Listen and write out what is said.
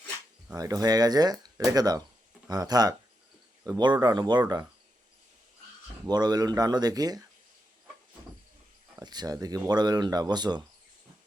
হ্যাঁ, এটা হয়ে গেছে, রেখে দাও। হ্যাঁ থাক, ওই বড়োটা আনো, বড়োটা, বড় বেলুনটা আনো দেখি। আচ্ছা দেখি বড় বেলুনটা, বসো।